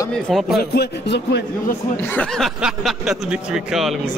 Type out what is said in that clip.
Какво направи? За кое? За кое? За кое? Аз бих химикала ли му.